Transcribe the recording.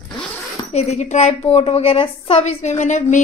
ये देखिए ट्राइपॉड वगैरह सब इसमें मैंने।